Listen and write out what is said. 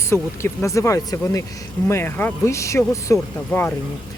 Називаються вони мега вищого сорта варені.